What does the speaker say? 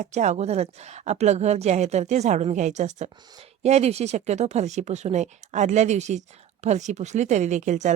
अगोदरच आपलं घर जे आहे तर ते झाडून घ्यायचं असतं. या दिवशी शक्यतो फरशी पुसू नये. आदल्या दिवशी फरशी पुसली तरी देखील चालेल.